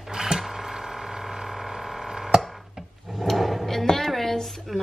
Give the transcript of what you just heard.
And there is